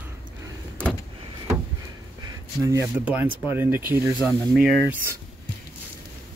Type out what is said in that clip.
And then you have the blind spot indicators on the mirrors.